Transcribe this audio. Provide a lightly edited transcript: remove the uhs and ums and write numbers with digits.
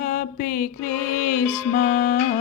Happy Christmas.